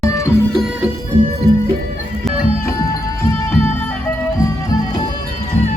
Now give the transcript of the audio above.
(no speech)